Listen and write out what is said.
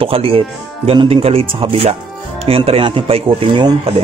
Ito kaliit. Ganon din kaliit sa kabila. Ngayon try natin paikutin yung kadena.